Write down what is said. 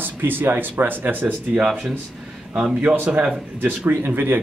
PCI Express SSD options. You also have discrete NVIDIA